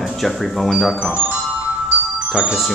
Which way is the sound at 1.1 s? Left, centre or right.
Right.